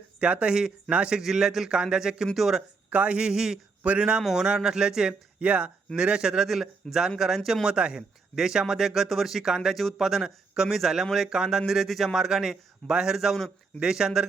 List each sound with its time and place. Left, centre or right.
0.2 s a man's voice: right
1.2 s a man's voice: centre
2.2 s speech: centre
2.9 s a man's voice: right
3.8 s a man's voice: right
4.4 s a man's voice: centre
5.4 s a man's voice: right; by 7.7 s centre
7.7 s a man's voice: right
8.4 s a man's voice: centre